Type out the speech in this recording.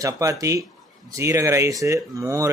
சப்பாத்தி, ஜீரக ரைஸு, மோர்.